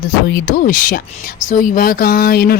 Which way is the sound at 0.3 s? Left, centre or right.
Left.